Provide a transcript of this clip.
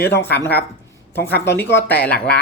นื้อทองคำนะครับ ทองคำตอนนี้ก็แตะหลักล้าน